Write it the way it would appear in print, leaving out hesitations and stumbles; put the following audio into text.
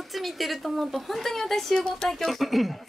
っち見てると思うと本当に私集合体恐怖症だから。